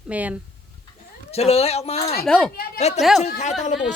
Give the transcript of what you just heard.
แมน เฉลยออกมา เร็ว เฮ้ยต้องชื่อใครต้องระบุ